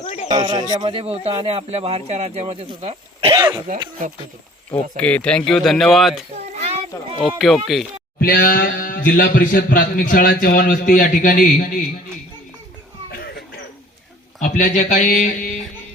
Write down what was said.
राज्यामध्ये भोवता आणि आपल्या बाहेरच्या राज्यामध्ये सुद्धा त्याचा खप होतो. Okay, thank you, धन्यवाद. Okay okay. आपल्या जिल्हा परिषद प्राथमिक शाळा चव्हाण वस्ती या ठिकाणी आपल्या ज्या काही